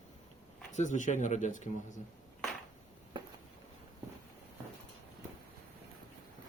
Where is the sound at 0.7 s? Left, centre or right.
Left.